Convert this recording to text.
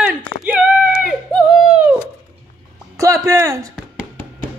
Yay! Woohoo! Clap hands.